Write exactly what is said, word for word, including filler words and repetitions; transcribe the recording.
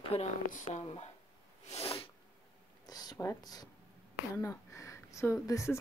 Put on some sweats. I don't know. So this is